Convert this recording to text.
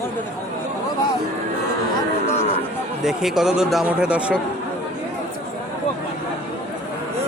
দেখি কত দূর দাম ওঠে দর্শক।